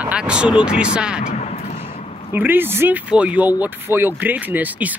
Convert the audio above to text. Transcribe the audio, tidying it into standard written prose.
Absolutely sad. Reason for your what? For your greatness is.